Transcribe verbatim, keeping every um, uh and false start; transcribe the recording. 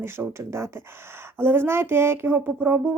Шовчик дати. Але ви знаєте, я як його попробувала,